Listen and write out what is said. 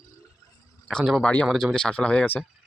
এখন যাবো বাড়ি, আমাদের জমিতে সার ফেলা হয়ে গেছে।